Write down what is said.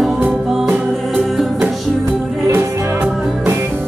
Hope on every shooting star.